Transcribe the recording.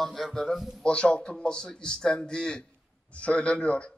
Evlerin boşaltılması istendiği söyleniyor.